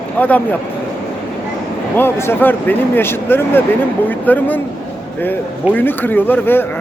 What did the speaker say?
Adam yaptılar. Ama bu sefer benim yaşıtlarım ve benim boyutlarımın boyunu kırıyorlar ve